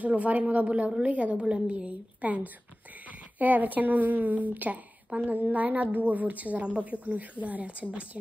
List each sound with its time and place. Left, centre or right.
0.0 s a woman's voice: right